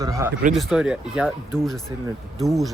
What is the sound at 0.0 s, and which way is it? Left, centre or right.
Speech, centre.